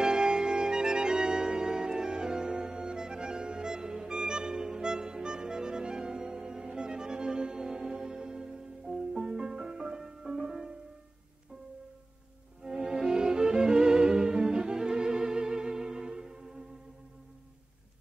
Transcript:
(no speech)